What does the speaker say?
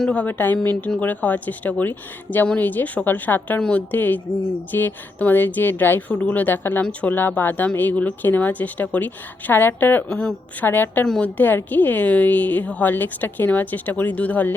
প্রচণ্ডভাবে time maintain করে খাওয়ার চেষ্টা করি। যেমন এই যে সকাল 7টার মধ্যে এই যে তোমাদের যে ড্রাই ফ্রুটগুলো দেখালাম, ছোলা, বাদাম, এইগুলো খেয়ে নেওয়ার চেষ্টা করি। 8:30টার মধ্যে আর কি এই হরলিক্সটা খেয়ে নেওয়ার চেষ্টা করি, দুধ হরলিক্স।